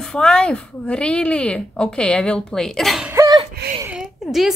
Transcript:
5? Really? Okay, I will play. This.